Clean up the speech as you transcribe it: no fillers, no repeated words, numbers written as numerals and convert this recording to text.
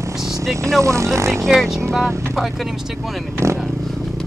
Stick, you know one of them little bitty carrots you can buy? You probably couldn't even stick one of them in your vagina.